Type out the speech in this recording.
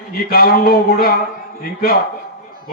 ఈ కాలంలో కూడా ఇంకా.